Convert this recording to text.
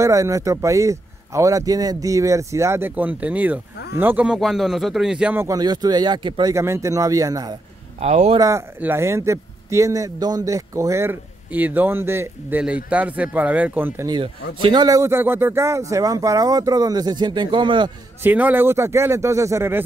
Fuera de nuestro país ahora tiene diversidad de contenido. No como cuando nosotros iniciamos, cuando yo estuve allá, que prácticamente no había nada. Ahora la gente tiene dónde escoger y dónde deleitarse para ver contenido. Si no le gusta el 4K, se van para otro donde se sienten cómodos. Si no le gusta aquel, entonces se regresa.